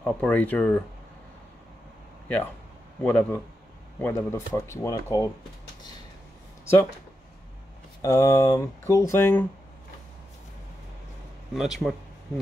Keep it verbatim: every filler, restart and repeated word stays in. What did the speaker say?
Operator, yeah, whatever, whatever the fuck you wanna call it. So, um, cool thing, much more.